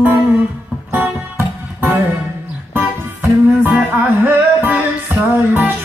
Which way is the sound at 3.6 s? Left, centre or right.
Right.